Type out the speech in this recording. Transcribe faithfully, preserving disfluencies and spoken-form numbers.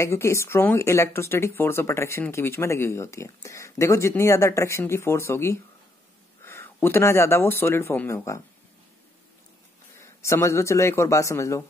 क्योंकि strong electrostatic force of attraction के बीच में लगी हुई होती है। देखो जितनी ज्यादा अट्रैक्शन की फोर्स होगी उतना ज्यादा वो सॉलिड फॉर्म में होगा। समझ लो, चलो एक और बात समझ लो।